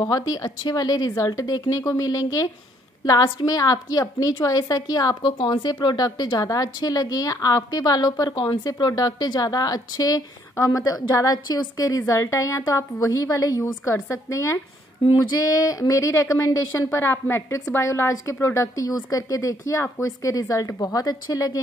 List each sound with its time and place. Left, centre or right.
0.0 s a woman's voice: left
14.0 s a woman's voice: left
15.1 s a woman's voice: left
16.7 s a woman's voice: left
17.7 s a woman's voice: left